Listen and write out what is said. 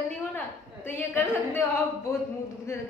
करनी हो ना तो ये कर सकते हो आप, बहुत मुंह दुखने।